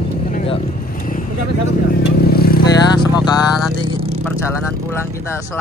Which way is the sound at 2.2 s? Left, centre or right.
Left.